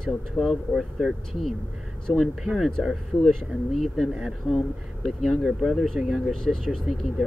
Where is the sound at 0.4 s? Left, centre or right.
Centre.